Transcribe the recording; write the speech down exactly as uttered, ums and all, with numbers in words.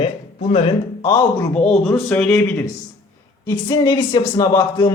Bunların A grubu olduğunu söyleyebiliriz. X'in Lewis yapısına baktığımızda